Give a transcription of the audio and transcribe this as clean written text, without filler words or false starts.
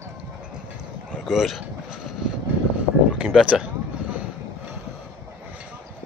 Oh, good. Looking better.